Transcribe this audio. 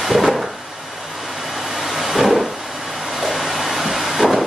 (no speech)